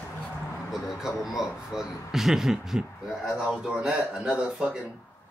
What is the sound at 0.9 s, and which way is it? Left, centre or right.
A man's voice, centre.